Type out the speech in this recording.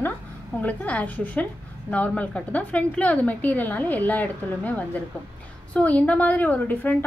உங்களுக்கு as usual normal கட்டு தான். ஃப்ரண்ட்லேயும் அது மெட்டீரியல்னால எல்லா இடத்துலையுமே வந்திருக்கும். ஸோ இந்த மாதிரி ஒரு டிஃப்ரெண்ட்டான.